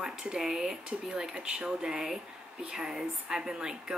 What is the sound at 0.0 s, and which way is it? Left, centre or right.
A woman's voice, centre.